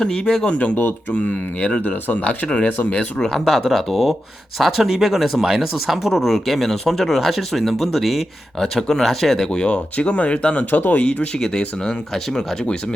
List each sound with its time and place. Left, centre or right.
0.0 s speech: centre
0.8 s speech: left
2.5 s speech: left
3.2 s speech: centre
9.6 s speech: left
11.3 s speech: centre